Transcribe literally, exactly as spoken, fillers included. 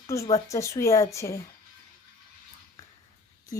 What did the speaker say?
টুস বাচ্চা শুয়ে আছে। কি।